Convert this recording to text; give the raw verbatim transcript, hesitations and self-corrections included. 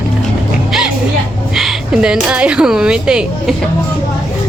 And then ayaw ngumiti.